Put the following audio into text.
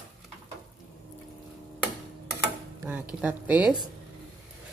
Nah, kita tes.